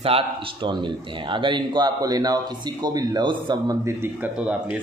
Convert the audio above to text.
साथ स्टोन मिलते हैं। अगर इनको आपको लेना हो, किसी को भी लव संबंधित दिक्कत हो तो आप ले।